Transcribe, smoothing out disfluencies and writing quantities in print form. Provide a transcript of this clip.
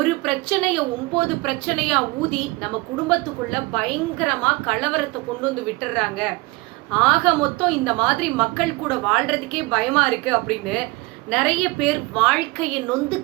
ஒரு பிரச்சனைய 9 பிரச்சனையா ஊதி நம்ம குடும்பத்துக்குள்ள பயங்கரமா கலவரத்தை கொண்டு வந்து விட்டுறாங்க. ஆக மொத்தம் இந்த மாதிரி மக்கள் கூட வாழ்றதுக்கே பயமா இருக்கு அப்படின்னு நிறைய பேர் வாழ்க்கையை நொந்து.